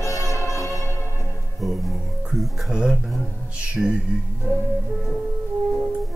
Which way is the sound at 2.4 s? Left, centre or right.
Centre.